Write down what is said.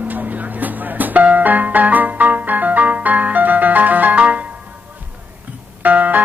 (no speech)